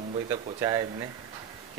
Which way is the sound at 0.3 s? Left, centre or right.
Centre.